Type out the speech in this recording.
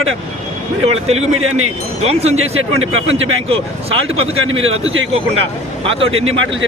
మరి వాళ్ళ తెలుగు మీడియాన్ని ధ్వంసం చేసేటువంటి ప్రపంచ బ్యాంకు సాల్ట్ పథకాన్ని మీరు రద్దు చేయకోకుండా మాతోటి ఎన్ని మాటలు.